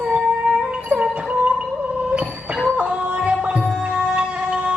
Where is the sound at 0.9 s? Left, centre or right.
Right.